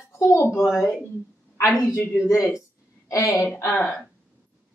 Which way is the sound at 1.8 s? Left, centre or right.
Left.